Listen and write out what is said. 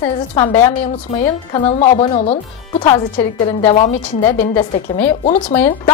Lütfen beğenmeyi unutmayın. Kanalıma abone olun. Bu tarz içeriklerin devamı için de beni desteklemeyi unutmayın.